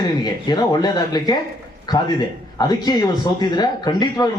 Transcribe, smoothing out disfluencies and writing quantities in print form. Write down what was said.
ನಿನಗೆ ಏನೋ ಒಳ್ಳೇದಾಗ್ಲಿಕ್ಕೆ ಕಾದಿದೆ. ಅದಕ್ಕೆ ಇವತ್ತು ಸೋತಿದ್ರೆ ಖಂಡಿತವಾಗ್ಲೂ.